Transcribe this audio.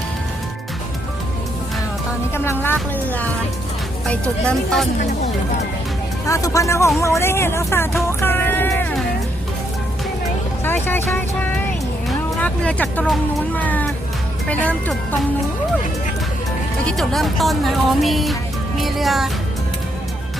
อ้าวตอนนี้กำลังลากเรือ ไปจุดเริ่มต้น สุพรรณหงส์เราได้เห็นแล้วสาธุค่ะ ใช่ใช่ใช่ใช่เอาลากเรือจากตรงนู้นมา ไปเริ่มจุดตรงนู้น ไปที่จุดเริ่มต้นนะอ๋อมีเรือ